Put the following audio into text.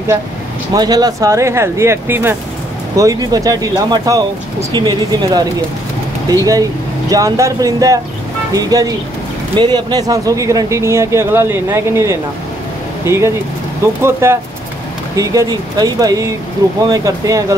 है। माशाल्लाह सारे हेल्दी एक्टिव हैं, कोई भी बच्चा ढीला मट्ठा हो उसकी मेरी जिम्मेदारी है, ठीक है जी। जानदार परिंदा है, ठीक है जी। मेरी अपने सांसों की गारंटी नहीं है कि अगला लेना है कि नहीं लेना, ठीक है जी। दुख होता है, ठीक है जी। कई भाई ग्रुपों में करते हैं।